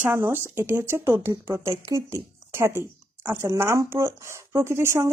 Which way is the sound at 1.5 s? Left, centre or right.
Right.